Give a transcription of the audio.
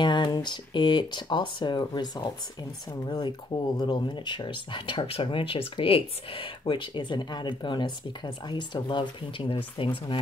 And it also results in some really cool little miniatures that Darksword Miniatures creates, which is an added bonus because I used to love painting those things when I